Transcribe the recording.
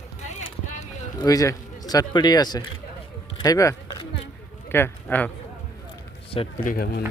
ওই যে চটপটি আছে, খাইবা? কে আহ চটপটি খাবো।